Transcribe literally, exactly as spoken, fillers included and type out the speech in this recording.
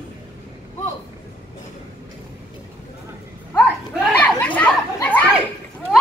Move.